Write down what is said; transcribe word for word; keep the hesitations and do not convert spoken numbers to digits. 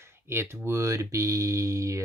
It would be.